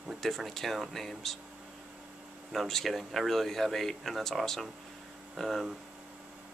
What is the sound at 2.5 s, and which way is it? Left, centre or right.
A man's voice, centre.